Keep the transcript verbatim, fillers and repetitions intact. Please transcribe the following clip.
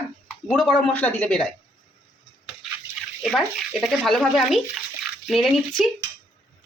গুঁড়ো গরম মশলা দিলে বেরায়। এবার এটাকে ভালোভাবে আমি নেড়ে নিচ্ছি।